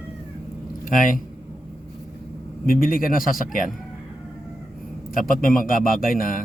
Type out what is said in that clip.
Hi. Bibili ka ng sasakyan. Dapat may mga bagay na.